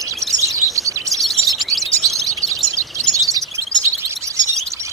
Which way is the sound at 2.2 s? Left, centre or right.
Right.